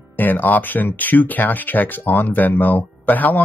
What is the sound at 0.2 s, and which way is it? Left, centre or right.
Speech, left.